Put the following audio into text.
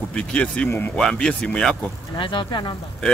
Kupikie simu, waambie simu yako. Naweza wapea namba.